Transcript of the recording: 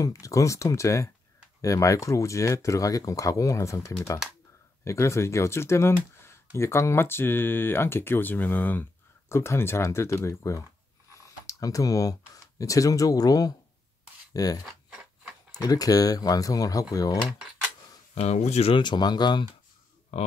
건스톰제 마이크로 우지에 들어가게끔 가공을 한 상태입니다. 그래서 이게 어쩔 때는 이게 깍 맞지 않게 끼워지면은 급탄이 잘 안 될 때도 있고요. 아무튼 뭐 최종적으로 이렇게 완성을 하고요. 우지를 조만간